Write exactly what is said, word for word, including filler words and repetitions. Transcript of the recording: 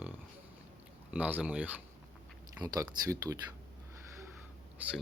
На зиму їх. Отак цвітуть. Сильно.